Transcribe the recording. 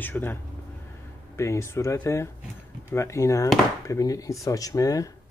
شدن به این صورته و اینم ببینید، این ساچمه.